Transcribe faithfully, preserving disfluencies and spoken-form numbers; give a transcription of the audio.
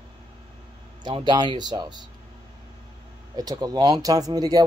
Don't down yourselves. It took a long time for me to get